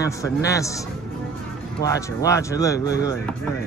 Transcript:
Finesse. Watch it, watch it. Look, look, look, look.